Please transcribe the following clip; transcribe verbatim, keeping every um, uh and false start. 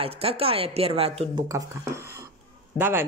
Какая первая тут буковка? Давай.